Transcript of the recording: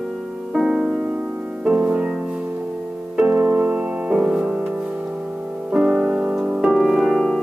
(no speech)